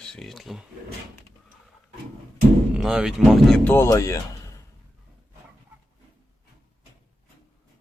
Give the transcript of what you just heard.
Світло. Навіть магнітола є.